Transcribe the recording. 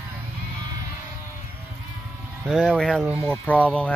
Yeah, we had a little more problem.